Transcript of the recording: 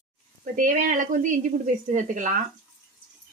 இப்போ தேவையான அளவுக்கு வந்து இஞ்சி பூண்டு பேஸ்ட்டு சேர்த்துக்கலாம்.